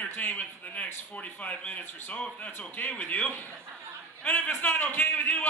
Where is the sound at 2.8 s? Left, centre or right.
Left.